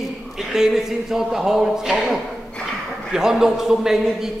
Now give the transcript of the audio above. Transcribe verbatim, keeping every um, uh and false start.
Mit denen sind sie an den Hals gegangen. Die haben noch so Menge die.